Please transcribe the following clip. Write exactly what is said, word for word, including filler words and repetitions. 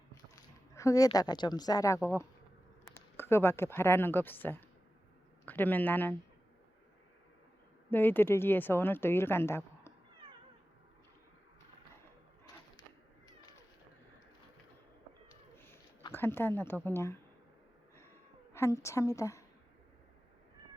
흙에다가 좀 싸라고. 그거밖에 바라는 거 없어. 그러면 나는 너희들을 위해서 오늘 또 일 간다고. 칸타나도 그냥 한참이다.